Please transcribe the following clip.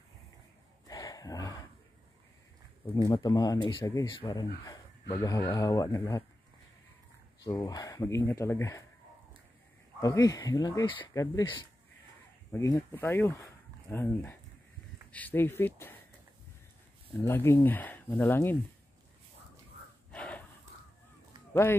Pag may matamaan na isa guys, parang bagahawa-hawa na lahat. So mag-ingat talaga. Okay, yun lang guys. God bless. Mag-ingat po tayo. And stay fit. And laging manalangin. Bye!